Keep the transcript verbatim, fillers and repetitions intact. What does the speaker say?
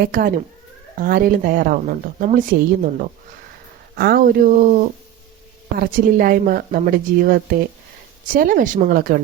കേൾക്കാനും ആരേലും തയ്യാറാവുന്നുണ്ടോ? നമ്മൾ ചെയ്യുന്നുണ്ടോ? ആ ഒരു പറച്ചിലില്ലായ്മ നമ്മുടെ ജീവിതത്തെ ചില വിഷമങ്ങളൊക്കെ.